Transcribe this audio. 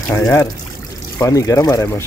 हाँ यार, पानी गर्म आ रहा है।